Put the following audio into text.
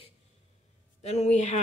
Then we